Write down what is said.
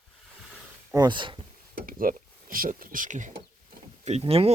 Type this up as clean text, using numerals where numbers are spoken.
Ось. Зараз ще трішки підніму.